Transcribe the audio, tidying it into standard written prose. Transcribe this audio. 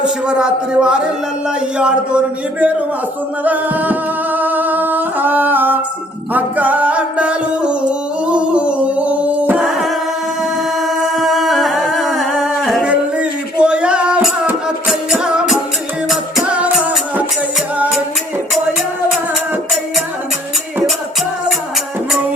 శివరాత్రి వారిల్లల్లా ఈ ఆడుతోని నీ పేరు వస్తున్నదా అక్క అండలు. వెళ్ళిపోయావా అక్కయ్యా, మళ్ళీ వస్తావా అక్కయ్యా? వెళ్ళిపోయావా అక్కయ్యా, మళ్ళీ వస్తావా? నువ్వు.